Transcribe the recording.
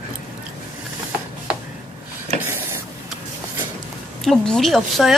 이거 물이 없어요?